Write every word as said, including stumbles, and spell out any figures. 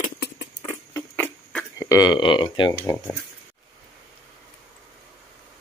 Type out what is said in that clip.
Ừ, ừ, thương, thương, thương.